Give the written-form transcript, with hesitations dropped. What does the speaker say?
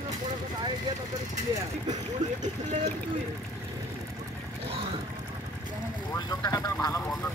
ওই লোকটাকে তো ভালো।